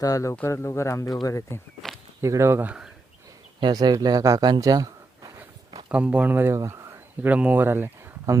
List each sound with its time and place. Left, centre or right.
0.0 s speech: left
0.4 s speech: left
2.2 s speech: right
3.6 s speech: right
4.4 s speech: right
4.6 s a sound: right
5.9 s speech: centre
6.7 s a sound: right
7.3 s speech: centre